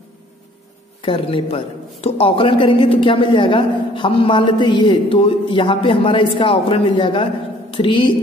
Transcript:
करने पर, तो अवकलन करेंगे तो क्या मिल जाएगा, हम मान लेते हैं ये, तो यहाँ पे हमारा इसका अवकलन मिल जाएगा 3।